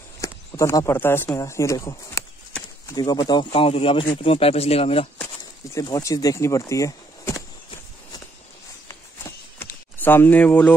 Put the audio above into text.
उतरना पड़ता है इसमें यार। ये देखो, देखो बताओ कहाँ उतरूँ, यहाँ पे उतरूँगा पैर फिसलेगा मेरा, इसलिए बहुत चीज़ देखनी पड़ती है। सामने वो लोग।